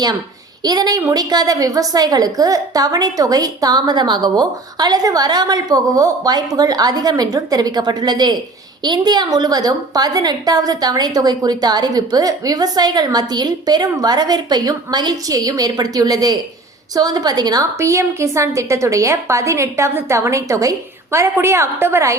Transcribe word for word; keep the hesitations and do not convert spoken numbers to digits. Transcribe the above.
இதனை முடிக்காத விவசாயிகளுக்கு தவணை தொகை தாமதமாகவோ அல்லது வராமல் போகவோ வாய்ப்புகள் அதிகம் என்றும் தெரிவிக்கப்பட்டுள்ளது. இந்தியா முழுவதும் பதினெட்டாவது தவணை தொகை குறித்த அறிவிப்பு விவசாயிகள் மத்தியில் பெரும் வரவேற்பையும் மகிழ்ச்சியையும் ஏற்படுத்தியுள்ளது. ஸோ வந்து பார்த்தீங்கன்னா, பிஎம் கிசான் திட்டத்துடைய பதினெட்டாவது தவணை தொகை வரக்கூடிய அக்டோபர்.